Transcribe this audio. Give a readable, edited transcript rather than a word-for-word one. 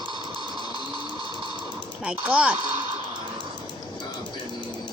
My God. ก็เป็น